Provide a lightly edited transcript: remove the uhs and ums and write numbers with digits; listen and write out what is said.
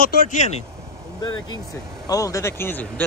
Motor tiene? Un DD15. Oh, un DD15.